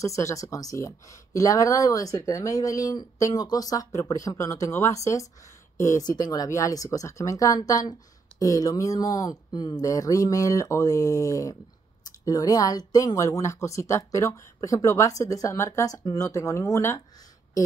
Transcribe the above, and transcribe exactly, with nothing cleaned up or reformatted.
Sé si allá se consiguen. Y la verdad debo decir que de Maybelline tengo cosas, pero por ejemplo no tengo bases. Eh, sí tengo labiales y cosas que me encantan. Eh, lo mismo de Rimmel o de L'Oreal, tengo algunas cositas, pero por ejemplo bases de esas marcas no tengo ninguna.